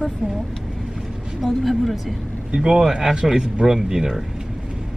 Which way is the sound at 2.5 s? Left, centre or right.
Centre.